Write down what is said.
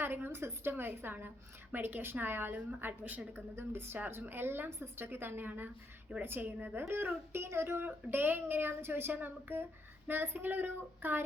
കാര്യങ്ങളും system vice ആണ്. Medication ആയാലും അഡ്മിഷൻ എടുക്കുന്നതും ഡിസ്ചാർജും എല്ലാം സിസ്റ്റത്തിൽ തന്നെയാണ് ഇവിടെ ചെയ്യുന്നത്. ഒരു റുട്ടീൻ, ഒരു ഡേ എങ്ങനെയാണെന്ന് ചോദിച്ചാൽ നമുക്ക് നഴ്സിംഗിലൊരു കാര്യം.